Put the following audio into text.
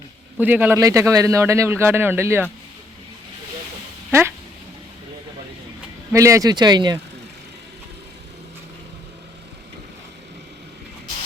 പുതിയ കളർ ലൈറ്റൊക്കെ വരുന്ന ഉടനെ ഉദ്ഘാടനം ഉണ്ടല്ലയോ? വെള്ളിയാഴ്ച ഉച്ച കഴിഞ്ഞ്.